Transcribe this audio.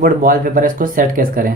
Wallpaper है इसको set कैसे करें।